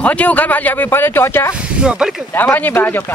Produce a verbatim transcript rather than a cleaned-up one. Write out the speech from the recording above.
હોચી કરવા જાવી પડે ચોચા. દવાની બાજુ.